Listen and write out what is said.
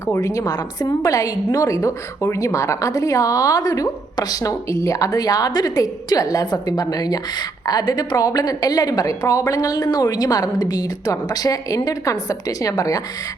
ഒഴിഞ്ഞു മാറാം, സിമ്പിളായി ഇഗ്നോർ ചെയ്ത് ഒഴിഞ്ഞു മാറാം. അതിൽ യാതൊരു പ്രശ്നവും ഇല്ല, അത് യാതൊരു തെറ്റുമല്ല സത്യം പറഞ്ഞു കഴിഞ്ഞാൽ. അതായത് പ്രോബ്ലം എല്ലാവരും പറയും പ്രോബ്ലങ്ങളിൽ നിന്ന് ഒഴിഞ്ഞു മാറുന്നത് ഭീരുത്വമാണ്. പക്ഷേ എന്റെ ഒരു കൺസെപ്റ്റ് വെച്ച് ഞാൻ പറയാം,